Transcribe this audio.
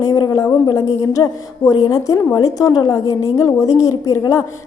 துணைவர்களாகவும் விளங்குகின்ற ஓர் இனத்தின் வழித்தோன்றலாகிய நீங்கள் ஒதுங்கியிருப்பீர்களா?